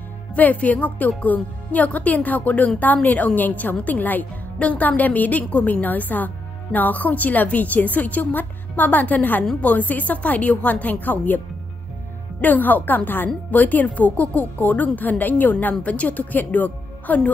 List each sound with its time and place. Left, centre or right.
0.3 s a woman's voice: left